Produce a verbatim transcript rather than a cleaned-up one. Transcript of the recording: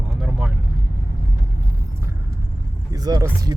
Нормально. І зараз їду.